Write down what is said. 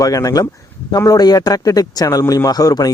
எண்ணங்களும் நம்மளுடைய Tractor Tech channel மூலியமாக விற்பனை.